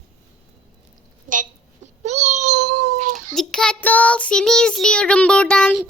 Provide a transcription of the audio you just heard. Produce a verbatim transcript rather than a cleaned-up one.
Ne? Dikkatli ol, seni izliyorum buradan.